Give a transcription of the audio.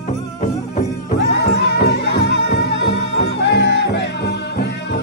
(no speech)